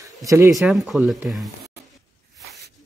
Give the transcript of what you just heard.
चलिए इसे हम खोल लेते हैं।